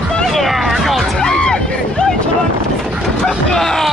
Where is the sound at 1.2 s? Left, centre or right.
Centre.